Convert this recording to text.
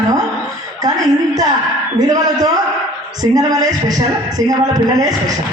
కానీ ఇంత విలువలతో సింగనమలే స్పెషల్, సింగనమల పిల్లలే స్పెషల్.